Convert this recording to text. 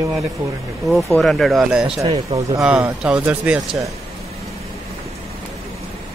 वाले 400। वो 400 वाला है शायद। अच्छा है, trousers। हाँ, ट्राउजर्स भी अच्छा है।